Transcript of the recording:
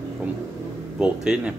Voltei, né?